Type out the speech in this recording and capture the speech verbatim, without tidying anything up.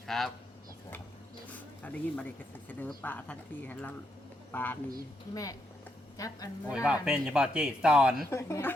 ครับ เขาได้ยินมาเด็กก็สิเสนอป้าทันทีให้เราปานี้ แม่จับอัน โอ้ยว่าเป็นอย่าบอกเจ๊สอน แม่